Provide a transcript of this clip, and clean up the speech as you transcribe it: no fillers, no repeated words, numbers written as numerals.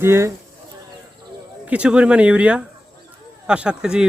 দিয়ে কিছু পরিমাণ ইউরিয়া, 5-7 কেজি।